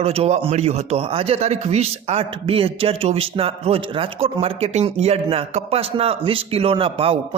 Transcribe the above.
જોવા મળ્યો હતો. આજે તારીખ 20/8/2024ના રોજ રાજકોટ માર્કેટિંગ યાર્ડના કપાસના 20 કિલોના ભાવ.